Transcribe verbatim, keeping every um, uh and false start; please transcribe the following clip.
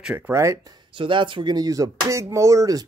Right? So that's, we're gonna use a big motor, this